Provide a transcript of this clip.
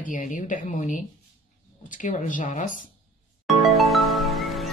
ديالي ودعموني وتكيو على الجرس.